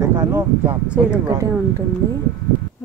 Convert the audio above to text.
So ఇది ఒకటే ఉంటుంది.